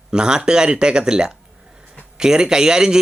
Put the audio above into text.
നാട്ടുകാരിട്ടേക്കത്തില്ല. കയറി കൈകാര്യം.